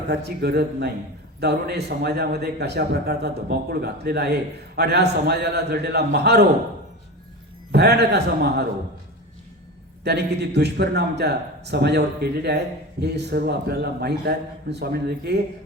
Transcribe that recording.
प्रकारची गरज नाही. दारूने समाजामध्ये कशा प्रकारचा धुमाकूळ घातलेला आहे आणि हा समाजाला जडलेला महारोग, भयानक असा महारोग, त्याने किती दुष्परिणाम आमच्या समाजावर केलेले आहेत हे सर्व आपल्याला माहीत आहे. म्हणून स्वामी की.